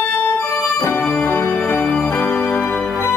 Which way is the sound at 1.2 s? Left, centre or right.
Left.